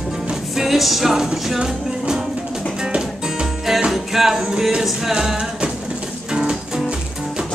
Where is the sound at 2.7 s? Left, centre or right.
Centre.